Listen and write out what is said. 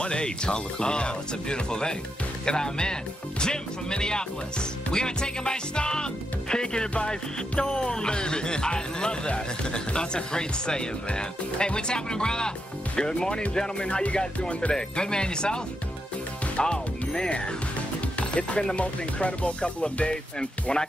18. Oh, look who we have. It's a beautiful thing. Got our man, Jim from Minneapolis. We're going to take it by storm. Taking it by storm, baby. I love that. That's a great saying, man. Hey, what's happening, brother? Good morning, gentlemen. How you guys doing today? Good, man. Yourself? Oh, man. It's been the most incredible couple of days since when I